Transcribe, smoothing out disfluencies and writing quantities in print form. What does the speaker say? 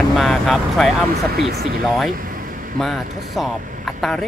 มาครับ Triumph Speed 400 มาทดสอบอัตราเร่ง